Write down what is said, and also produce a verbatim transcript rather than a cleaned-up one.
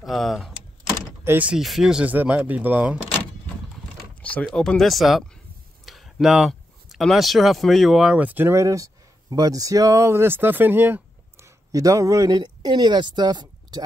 uh, A C fuses that might be blown. So we open this up. Now, I'm not sure how familiar you are with generators, but you see all of this stuff in here? You don't really need any of that stuff.